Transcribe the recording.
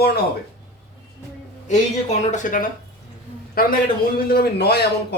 কর্ণ হবে? এই যে কর্ণটা সেটা না, কারণ দেখ এটা মূল বিন্দুগামী নয় এমন।